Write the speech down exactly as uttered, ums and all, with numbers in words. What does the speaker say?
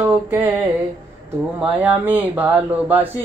শৌকে, তোমায় আমি ভালোবাসি।